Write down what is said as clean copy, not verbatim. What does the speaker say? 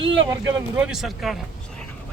ಎಲ್ಲ ವರ್ಗದ ವಿರೋಧಿ ಸರ್ಕಾರ.